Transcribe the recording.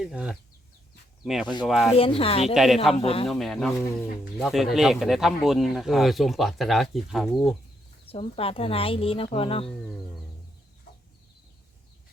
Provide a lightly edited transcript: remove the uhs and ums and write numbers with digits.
นะ แม่เพิ่นก็ว่า เหรียญหา ดีใจได้ทำบุญเนาะแม่เนาะ เรา ซื้อเลขก็ได้ทำบุญนะเอ ครับ อสมปรารถนาจิตอยู่ สมปรารถนาอีหลีนะพ่อเนาะ อืม